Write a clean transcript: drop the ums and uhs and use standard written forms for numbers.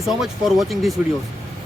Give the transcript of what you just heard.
So much for watching this videos.